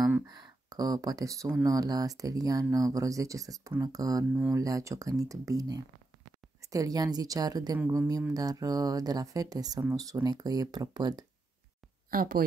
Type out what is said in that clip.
Că poate sună la Stelian vreo 10 să spună că nu le-a ciocănit bine. Stelian zicea, râdem, glumim, dar de la fete să nu sune că e prăpăd. Apoi